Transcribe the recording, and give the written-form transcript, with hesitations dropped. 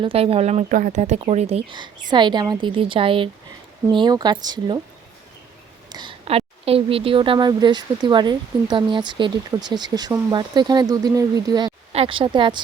তাই ভাবলাম একটু হাতে হাতে করে দেই। সাইডে আমার দিদির জায়ের মেয়েও কাটছিল। আর এই ভিডিওটা আমার বৃহস্পতিবারের, কিন্তু আমি আজকে এডিট করছি, আজকে সোমবার। তো এখানে দুদিনের ভিডিও একসাথে আছে।